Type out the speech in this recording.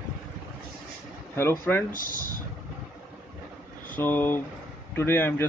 Hello friends, so today I'm just